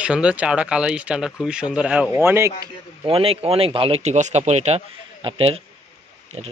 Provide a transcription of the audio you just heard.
সুন্দর চাওড়া colour standard খুবই সুন্দর আর অনেক অনেক অনেক ভালো একটি গস কাপড় এটা আপনার।